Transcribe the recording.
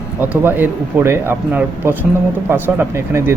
অথবা এর উপরে আপনার পছন্দ মতো পাসওয়ার্ড আপনি এখানে দিয়ে।